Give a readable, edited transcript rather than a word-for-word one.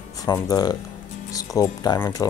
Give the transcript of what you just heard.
From the scope time interval